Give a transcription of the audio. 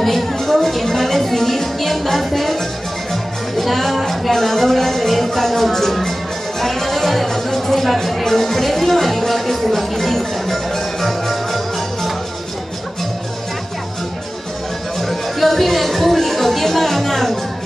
México, quien va a decidir quién va a ser la ganadora de esta noche. La ganadora de la noche va a tener un premio, al igual que su maquillista. ¿Qué opina el público? ¿Quién va a ganar?